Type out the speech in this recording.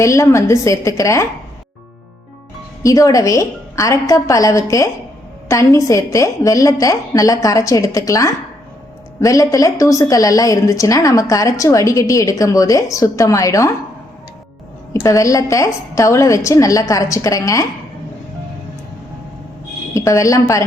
வெல்லம் சேர்த்துக்கிறேன். இதோடவே அரைக்கப் அளவுக்கு தண்ணி சேர்த்து வெல்லத்தை நல்லா கரைச்சி எடுத்துக்கலாம். வெல்லத்தில் தூசுக்கள் எல்லாம் இருந்துச்சுன்னா நம்ம கரைச்சி வடிகட்டி எடுக்கும்போது சுத்தமாயிடும். இப்போ வெல்லத்தை ஸ்டவ்வில் வச்சு நல்லா கரைச்சிக்கிறேங்க. இப்போ வெல்லம் பாருங்க.